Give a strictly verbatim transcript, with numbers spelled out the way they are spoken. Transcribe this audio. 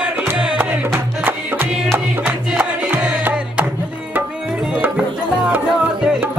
अड़िए, तेरी पतली बीणी बिच अड़िए, तेरी पतली बीणी बिच लाडो तेरी।